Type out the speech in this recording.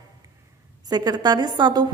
Sekretaris 1.